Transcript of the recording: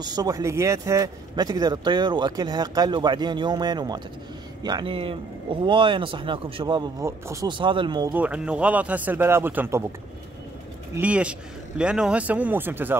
الصبح لقيتها ما تقدر تطير واكلها قل، وبعدين يومين وماتت. يعني هواية نصحناكم شباب بخصوص هذا الموضوع انه غلط هسه البلابل تنطبق. ليش؟ لأنه هسه مو موسم تزاوج.